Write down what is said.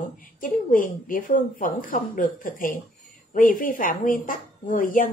Chính quyền địa phương vẫn không được thực hiện vì vi phạm nguyên tắc người dân.